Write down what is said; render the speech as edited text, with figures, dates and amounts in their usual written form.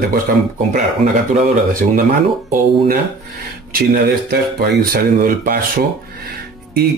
Te puedes comprar una capturadora de segunda mano o una china de estas para ir saliendo del paso y